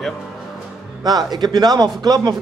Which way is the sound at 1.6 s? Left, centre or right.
Right.